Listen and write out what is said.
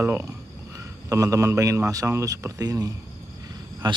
Kalau teman-teman pengen masang tuh seperti ini.